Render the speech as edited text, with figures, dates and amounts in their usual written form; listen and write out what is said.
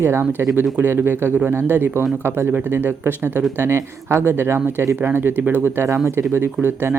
ರಾಮಾಚಾರಿ ಬದುಕುಳಿಯಲು ಬೇಕಾಗಿರುವ ನಂದಾದೀಪವನ್ನು ಕಪಾಲಿ ಬೆಟ್ಟದಿಂದ ಕೃಷ್ಣ ತರುತ್ತಾನೆ. ಹಾಗಾದರೆ ರಾಮಾಚಾರಿ ಪ್ರಾಣಜ್ಯೋತಿ ಬೆಳಗುತ್ತಾ ರಾಮಾಚಾರಿ ಬದುಕುಳಿಯುತ್ತಾನ?